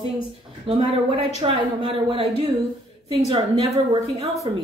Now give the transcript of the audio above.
Things, no matter what I try, no matter what I do, things are never working out for me.